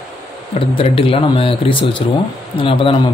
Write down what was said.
அடுத்து த்ரெட்டுக்கெலாம் நம்ம க்ரீஸ் வச்சுருவோம். அப்போ தான் நம்ம.